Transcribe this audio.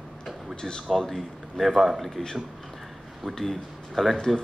which is called the NEVA application, with the collective